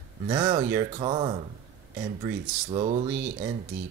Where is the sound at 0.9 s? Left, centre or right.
Right.